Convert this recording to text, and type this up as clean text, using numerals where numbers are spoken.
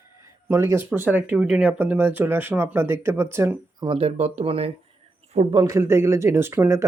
মল্লিক স্পোর্টসের একটি ভিডিও নিয়ে আপনাদের মাঝে চলে আসলাম। আপনারা দেখতে পাচ্ছেন আমাদের বর্তমানে ফুটবল খেলতে গেলে যে ইনস্ট্রুমেন্ট।